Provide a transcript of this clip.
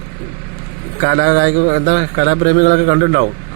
കലാകായിക കലാപ്രേമികളൊക്കെ കണ്ടിട്ടുണ്ടാവും.